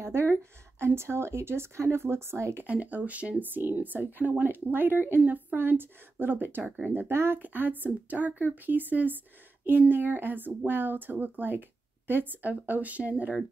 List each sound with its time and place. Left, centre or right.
0.0 s speech: right
2.6 s speech: right
7.3 s speech: right